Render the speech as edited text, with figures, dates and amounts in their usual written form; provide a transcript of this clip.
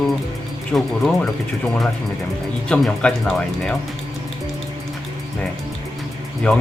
쪽으로 이렇게 조정을 하시면 됩니다. 2.0까지 나와 있네요. 네. 0.